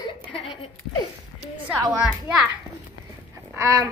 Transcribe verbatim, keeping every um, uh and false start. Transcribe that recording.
So, uh, yeah. Um.